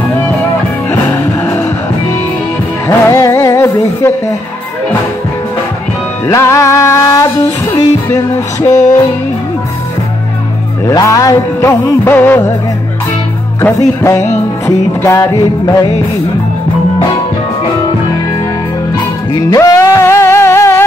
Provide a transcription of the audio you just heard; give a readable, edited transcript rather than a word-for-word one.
Harry Hippie lies asleep in the shade. Life don't bug him, 'cause he thinks he's got it made. He never.